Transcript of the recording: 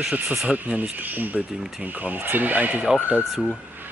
Schützer sollten hier nicht unbedingt hinkommen. Ich zähle mich eigentlich auch dazu.